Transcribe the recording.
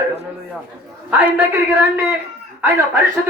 ఆయన దగ్గరికి రండి. ఆయన పరిశుద్ధ.